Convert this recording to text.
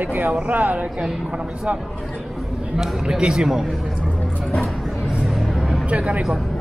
Hay que ahorrar, hay que economizar. Riquísimo. Che, qué rico.